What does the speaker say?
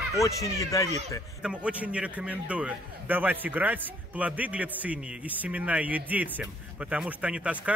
Очень ядовиты. Поэтому очень не рекомендую давать играть плоды глицинии и семена ее детям, потому что они